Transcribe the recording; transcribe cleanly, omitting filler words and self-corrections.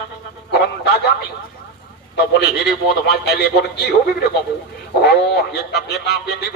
ঘন্টা জানি। তো বলি হিরে বদমাস, তাহলে এখন কি হবে রে বাবু? ও একটা পেনা পেন্ডি।